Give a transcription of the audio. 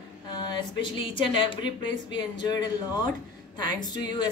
Especially each and every place we enjoyed a lot. Thanks to you.